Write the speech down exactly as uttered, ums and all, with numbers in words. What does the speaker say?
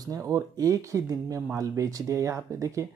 और एक ही दिन में माल बेच दिया। यहाँ पे देखिए।